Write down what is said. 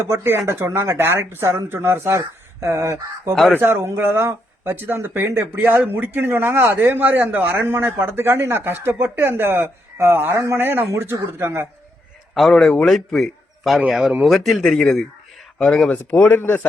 கஷ்டப்பட்டு என்கிட்ட சொன்னாங்க. டைரக்டர் சார்னு சொன்னார், சார் கோபால் சார் உங்களை தான் வச்சுதான் அந்த பெயிண்ட் எப்படியாவது முடிக்கணும்னு சொன்னாங்க. அதே மாதிரி அந்த அரண்மனை படத்துக்காண்டி நான் கஷ்டப்பட்டு அந்த அரண்மனையை நான் முடிச்சு கொடுத்துட்டாங்க. அவருடைய உழைப்பு பாருங்க, அவர் முகத்தில் தெரிகிறது. அவருங்க போட்டிருந்த.